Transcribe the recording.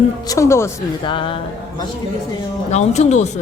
엄청 더웠습니다. 맛있게 드세요. 나 엄청 더웠어요.